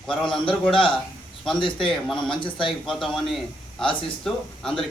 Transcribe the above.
కొరవలందరూ కూడా స్పందిస్తే మనం మంచి స్థాయికి పోతామని ఆశిస్తూ అందరికీ.